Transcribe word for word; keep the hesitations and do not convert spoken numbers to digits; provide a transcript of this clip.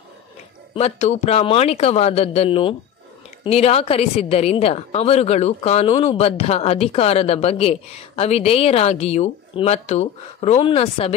ಮತ್ತು ಪ್ರಾಮಾಣಿಕವಾದದ್ದನ್ನು ನಿರಾಕರಿಸಿದ್ದರಿಂದ ಅವರುಗಳು ಕಾನೂನುಬದ್ಧ ಅಧಿಕಾರದ ಬಗ್ಗೆ ಅವಿಧೇಯರಾಗಿಯೂ ಮತ್ತು ರೋಮ್ನ ಸಭೆ.